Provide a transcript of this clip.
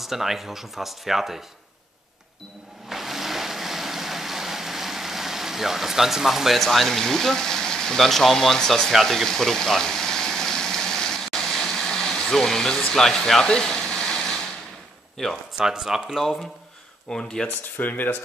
Es dann eigentlich auch schon fast fertig. Ja, das Ganze machen wir jetzt eine Minute und dann schauen wir uns das fertige Produkt an. So, nun ist es gleich fertig. Ja, Zeit ist abgelaufen und jetzt füllen wir das